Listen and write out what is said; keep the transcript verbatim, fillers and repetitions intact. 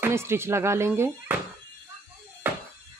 में स्टिच लगा लेंगे।